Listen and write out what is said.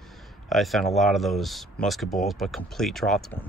I found a lot of those musket balls, but complete dropped ones.